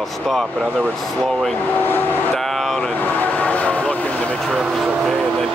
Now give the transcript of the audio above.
Stop. In other words, slowing down and looking to make sure everything's okay, and then